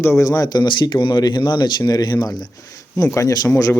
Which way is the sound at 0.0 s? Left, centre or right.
Left.